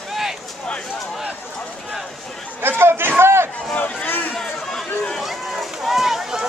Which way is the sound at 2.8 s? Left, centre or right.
Right.